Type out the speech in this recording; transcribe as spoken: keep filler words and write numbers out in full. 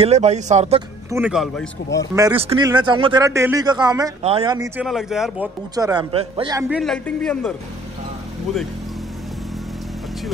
ले भाई सार्थक, तू निकाल भाई इसको बाहर, मैं रिस्क नहीं लेना चाहूंगा, तेरा डेली का काम है। हाँ यहाँ नीचे ना लग जाए यार, बहुत ऊंचा रैंप है भाई। एम्बिएंट लाइटिंग भी अंदर, वो देख अच्छी।